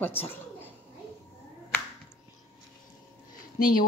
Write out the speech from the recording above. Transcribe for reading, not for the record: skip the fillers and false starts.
வச்சிடலாம். நீங்கள்.